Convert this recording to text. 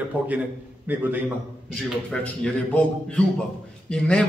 Pogine, nego da ima život večni, jer je Bog ljubav i nema